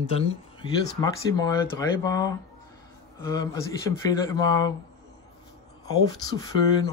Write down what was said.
Und dann hier ist maximal 3 Bar. Also ich empfehle immer aufzufüllen.